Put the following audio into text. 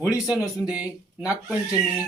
होळी सण असू दे, नागपंचमी.